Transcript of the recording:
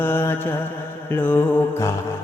ca lokā